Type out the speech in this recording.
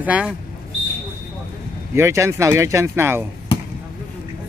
Ha? Your chance now, your chance now.